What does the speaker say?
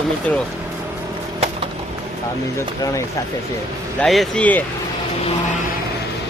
મિત્રો, અમે જો ત્રણેય સાથે છે, જઈએ છીએ.